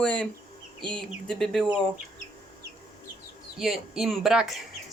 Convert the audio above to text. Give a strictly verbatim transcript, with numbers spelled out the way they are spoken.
I gdyby było je, im brak.